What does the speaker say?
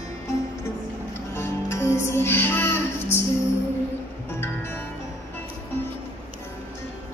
'Cause you have to.